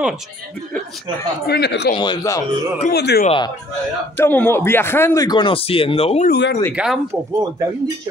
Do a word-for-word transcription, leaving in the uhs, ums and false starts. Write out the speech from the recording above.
Noches. Bueno, ¿cómo estamos? ¿Cómo te va? Estamos viajando y conociendo un lugar de campo, ¿te habían dicho?